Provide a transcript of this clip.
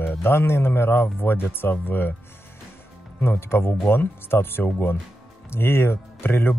Данные номера вводятся в, ну, типа в угон, в статусе угон. И при